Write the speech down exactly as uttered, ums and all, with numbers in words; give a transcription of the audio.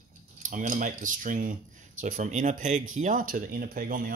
I'm gonna make the string, so from inner peg here to the inner peg on the